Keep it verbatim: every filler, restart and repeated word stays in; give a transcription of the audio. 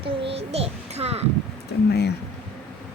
ตรงนี้เด็กค่ะ ทำไมอ่ะ?